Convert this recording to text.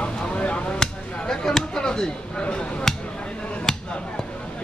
মাথাটা দিই।